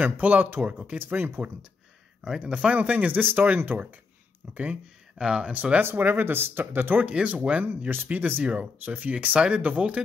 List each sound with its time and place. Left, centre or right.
0.0 s speech: right
0.5 s speech: right
4.6 s speech: right
5.5 s speech: right
5.9 s speech: right
7.1 s speech: right